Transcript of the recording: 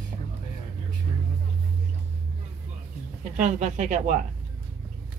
In front of the bus, I got what?